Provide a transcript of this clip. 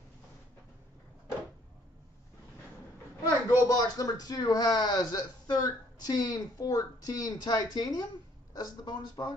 All right, gold box number 2 has 13-14 titanium as the bonus box.